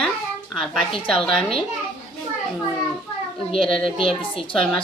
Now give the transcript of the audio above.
আর বাকি চালটা আমি ইয়েরে দিয়ে দিছি 6 মাস।